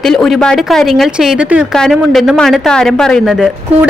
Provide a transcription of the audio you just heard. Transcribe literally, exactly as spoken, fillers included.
ഒരുപാട് കാര്യങ്ങൾ ചെയ്തു തീർക്കാനുമുണ്ടെന്നുമാണ് താരം പറയുന്നത്. കൂടാതെ.